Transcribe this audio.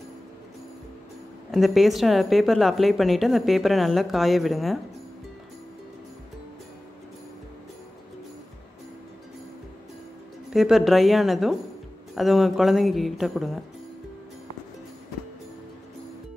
அந்த பேஸ்ட்டை பேப்பரில் அப்ளை பண்ணிவிட்டு அந்த பேப்பரை நல்லா காய விடுங்க. பேப்பர் ட்ரை ஆனதும் அதை உங்கள் குழந்தைங்க கிட்ட கொடுங்க.